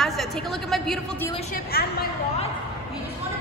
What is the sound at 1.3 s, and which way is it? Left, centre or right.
A woman's voice, left.